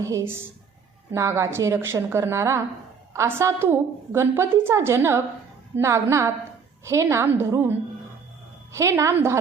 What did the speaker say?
आहेस. नागाचे रक्षण करणारा असा तू गणपतीचा जनक नागनाथ हे नाम.